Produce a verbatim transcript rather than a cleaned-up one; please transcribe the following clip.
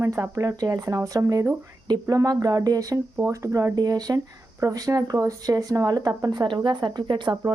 Upload చేయాల్సిన అవసరం లేదు. Diploma, graduation, post graduation, professional course చేసిన వాళ్ళు తప్పనిసరిగా సర్టిఫికేట్స్ అప్లోడ్.